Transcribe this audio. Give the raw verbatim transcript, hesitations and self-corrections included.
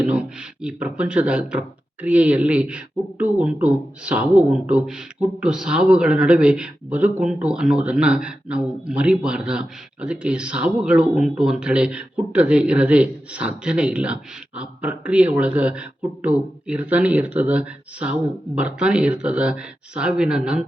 ಏನು, ಈ ಪ್ರಪಂಚದ ಪ್ರಕ್ರಿಯೆಯಲ್ಲಿ ಹುಟ್ಟು ಉಂಟು, ಸಾವು ಉಂಟು. ಹುಟ್ಟು ಸಾವುಗಳ ನಡುವೆ ಬದುಕುಂಟು ಅನ್ನೋದನ್ನು ನಾವು ಮರಿಬಾರ್ದು. ಅದಕ್ಕೆ ಸಾವುಗಳು ಉಂಟು ಅಂಥೇಳಿ ಹುಟ್ಟದೆ ಇರದೆ ಸಾಧ್ಯನೇ ಇಲ್ಲ. ಆ ಪ್ರಕ್ರಿಯೆ ಒಳಗೆ ಹುಟ್ಟು ಇರ್ತಾನೆ ಇರ್ತದೆ, ಸಾವು ಬರ್ತಾನೆ ಇರ್ತದೆ. ಸಾವಿನ ನಂತರ.